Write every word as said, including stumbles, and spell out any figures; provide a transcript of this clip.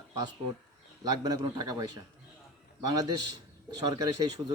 Passport, লাগবে না কোনো টাকা পয়সা। বাংলাদেশ সরকারের সেই সুযোগ।